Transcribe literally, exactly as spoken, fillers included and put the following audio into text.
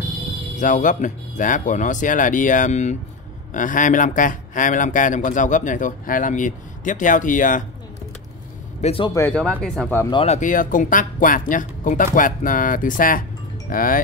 Dao gấp này, giá của nó sẽ là đi um, hai mươi lăm k, hai mươi lăm k trong con dao gấp này thôi, hai mươi lăm nghìn. Tiếp theo thì uh, bên shop về cho bác cái sản phẩm đó là cái công tắc quạt nhá, công tắc quạt uh, từ xa. Đấy.